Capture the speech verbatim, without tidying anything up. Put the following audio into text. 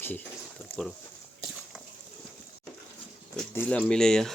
তারপরও তো দিলাম মিলাইয়া।